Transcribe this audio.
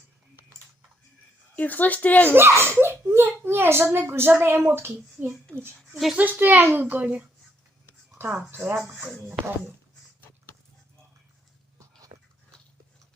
Jak coś, to ja go. Nie, nie, nie, żadnej emotki. Nie, idź. Jak coś, to ja go gonię. Tak, to ja go gonię na pewno.